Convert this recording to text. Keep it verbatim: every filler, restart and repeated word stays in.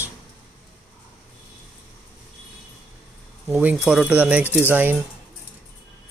Moving forward to the next design.